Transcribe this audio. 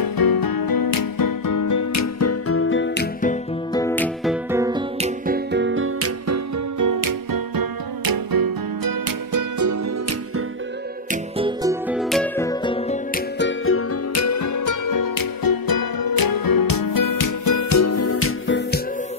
(no speech)